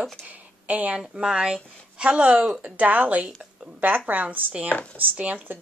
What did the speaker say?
And my Hello Dolly background stamp stamped the